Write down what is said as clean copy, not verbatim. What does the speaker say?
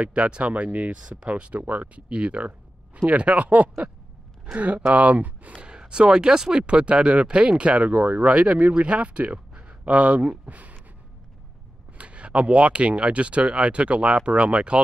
That's how my knee's supposed to work either, you know? So I guess we put that in a pain category, right? I mean, we'd have to. I'm walking. I took a lap around my cul.